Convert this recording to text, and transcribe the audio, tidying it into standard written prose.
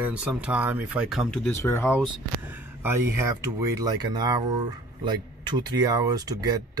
And sometime if I come to this warehouse, I have to wait like an hour, like 2-3 hours to get.